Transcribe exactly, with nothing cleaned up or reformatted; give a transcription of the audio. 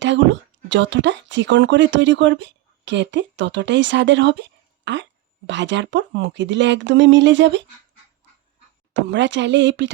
পিঠাগুলো যতটা চিকন করে তৈরি করবে খেতে ততটাই স্বাদের হবে, আর ভাজার পর মুখে দিলে একদমই মিলে যাবে। তোমরা চাইলে এই পিঠা।